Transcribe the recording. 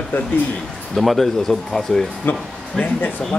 30. The mother is also passed away. No, then that's the one.